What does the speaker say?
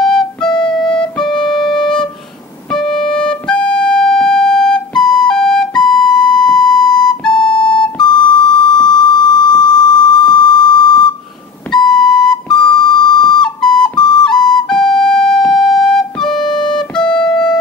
(no speech)